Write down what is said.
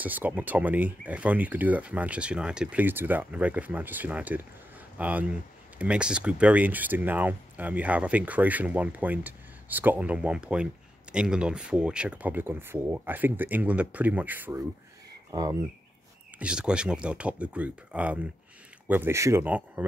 Scott McTominay. If only you could do that for Manchester United. Please do that on the regular for Manchester United. It makes this group very interesting now. You have, I think, Croatia on 1 point, Scotland on 1 point, England on 4, Czech Republic on 4. I think that England are pretty much through. It's just a question of whether they'll top the group, whether they should or not.